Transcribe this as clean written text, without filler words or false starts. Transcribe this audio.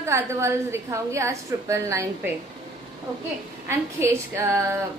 गदवाल दिखाऊंगी आज 999 पे। Okay, and खेश।